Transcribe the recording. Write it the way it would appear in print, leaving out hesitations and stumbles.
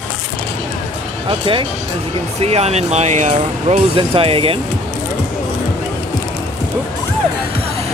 Okay, as you can see, I'm in my Rose Zentai again. Oop.